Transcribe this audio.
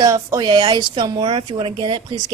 Stuff. Oh yeah, I use Filmora. If you want to get it, please get.